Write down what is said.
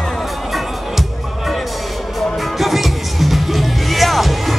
Capisci? Ja!